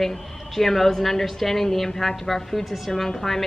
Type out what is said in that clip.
GMOs and understanding the impact of our food system on climate.